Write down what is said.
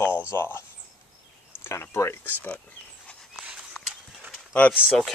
Falls off. Kind of breaks, but that's okay.